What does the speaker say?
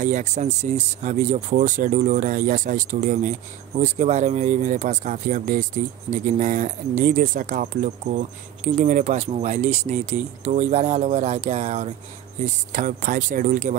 Action scenes अभी जो 4 schedule हो रहा है यशा स्टूडियो में, उसके बारे में भी मेरे पास काफ़ी अपडेट्स थी, लेकिन मैं नहीं दे सका आप लोग को क्योंकि मेरे पास मोबाइल ही नहीं थी। तो इस बारे में आप लोगों का राय क्या है और इस 5 शेड्यूल के।